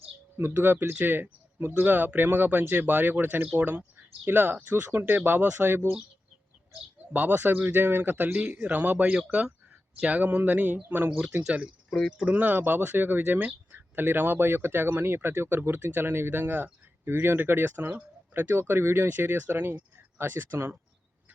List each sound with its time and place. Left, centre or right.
0.4 s speech: right
7.1 s speech: right
10.8 s speech: right
11.1 s speech: right
11.9 s speech: centre
12.2 s speech: right